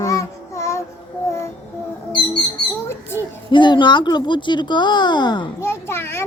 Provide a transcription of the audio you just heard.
இது நாக்குல பூச்சி இருக்கோ?